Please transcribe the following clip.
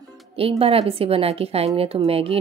एक बार आप इसे बना के खाएंगे तो मैगी।